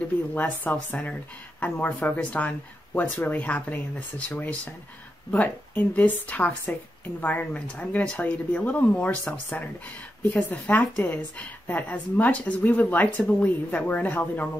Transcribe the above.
To be less self-centered and more focused on what's really happening in this situation. But in this toxic environment, I'm going to tell you to be a little more self-centered, because the fact is that as much as we would like to believe that we're in a healthy, normal